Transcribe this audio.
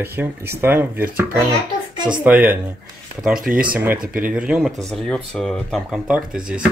И ставим в вертикальном состоянии. Потому что если мы это перевернем, это взорвется там контакты здесь.